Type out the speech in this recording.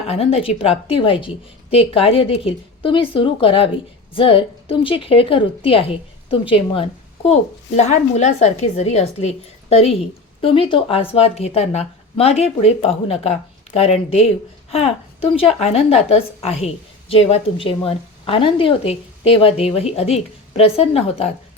आनंदाची प्राप्ती व्हायची ते कार्य देखील तुम्ही सुरू करावे. जर तुमची खेळकर वृत्ती आहे, तुमचे मन खूप लहान मुलासारखे जरी असले तरीही तुम्ही तो आस्वाद घेताना मागे पुढे पाहू नका, कारण देव हा तुमच्या आनंदातच आहे. जेव्हा तुमचे मन आनंदी होते तेव्हा देवही अधिक प्रसन्न होतात.